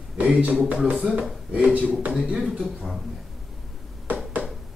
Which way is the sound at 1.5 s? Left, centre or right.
Right.